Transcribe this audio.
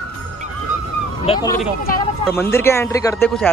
और मंदिर के एंट्री करते कुछ।